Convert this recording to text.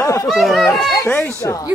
Station.